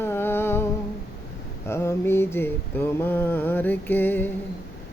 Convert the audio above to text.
আমি যে তোমার কে।